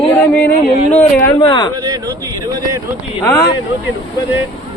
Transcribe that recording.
மீன் 300 வேணுமா? 120, 120, 130.